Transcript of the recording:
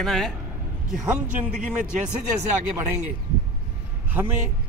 कहना है कि हम जिंदगी में जैसे जैसे आगे बढ़ेंगे हमें।